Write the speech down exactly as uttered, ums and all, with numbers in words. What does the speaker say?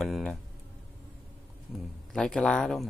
Mình lấy cái lá đó.